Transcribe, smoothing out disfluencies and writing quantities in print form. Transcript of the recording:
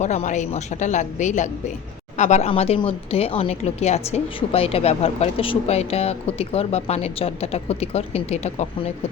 আমার এই মশলাটা লাগবেই লাগবে। আবার আমাদের মধ্যে অনেক লোকই আছে সুপারিটা ব্যবহার করে, তো সুপারিটা ক্ষতিকর বা পানের জর্দাটা ক্ষতিকর, কিন্তু এটা কখনোই ক্ষতি।